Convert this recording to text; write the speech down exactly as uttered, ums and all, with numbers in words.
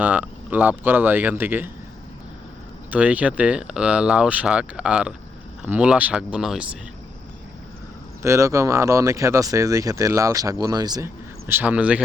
লাভ করা যায় এখান থেকে। তো এই ক্ষেতে লাউ শাক আর মূলা শাক বোনা হয়েছে। তো এরকম আরও অনেক ক্ষেত আছে যেই ক্ষেতে লাল শাক বোনা হয়েছে। সামনে যে।